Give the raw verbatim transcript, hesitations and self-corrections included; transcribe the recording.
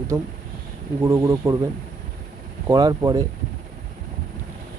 একদম গুঁড়ো গুঁড়ো করবেন। করার পরে।